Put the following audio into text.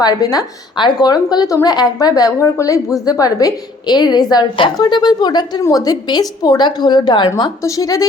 পারবে না। আর গরমকালে তোমরা একবার ব্যবহার করলেই বুঝতে পারবে এর রেজাল্ট। অ্যাফোর্ডেবল প্রোডাক্টের মধ্যে বেস্ট প্রোডাক্ট হলো ডার্মা। তো সেটা দিয়ে।